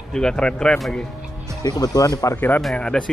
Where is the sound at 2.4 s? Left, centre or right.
Left.